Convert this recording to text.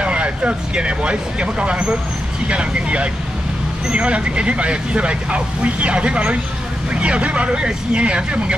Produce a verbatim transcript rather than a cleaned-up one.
来，这时间的无，时间要到人要四个人经历来。这场我这鸡腿排、鸡腿排后飞机后腿排落，飞机后腿排落去生的，这个物件。